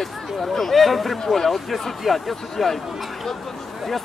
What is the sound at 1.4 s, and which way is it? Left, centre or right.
Speech, centre.